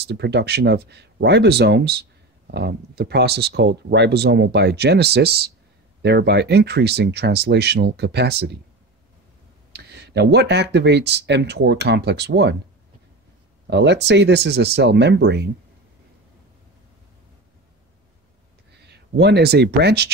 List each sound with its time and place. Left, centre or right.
0.0 s speech: right
9.7 s speech: right
13.7 s speech: right
18.9 s speech: right